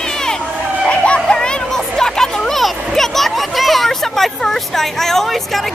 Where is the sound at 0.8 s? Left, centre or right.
Centre.